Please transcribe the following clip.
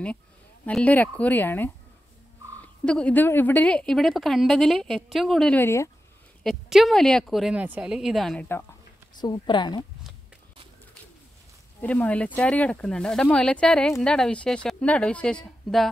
നല്ലൊരു അക്വേറിയാണ് ഇത്. ഇവിടെ ഇപ്പോൾ കണ്ടതിൽ ഏറ്റവും കൂടുതൽ വലിയ, ഏറ്റവും വലിയ അക്വേറിയം എന്ന് വെച്ചാൽ ഇതാണ് കേട്ടോ. സൂപ്പറാണ്. ഒരു മുയലച്ചാരി കിടക്കുന്നുണ്ട് അവിടെ. മുയലച്ചാരെ, എന്താടാ വിശേഷം? എന്താടാ വിശേഷം? ഇതാ.